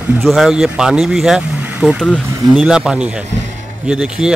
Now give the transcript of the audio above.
जो है ये पानी भी है, टोटल नीला पानी है। ये देखिए।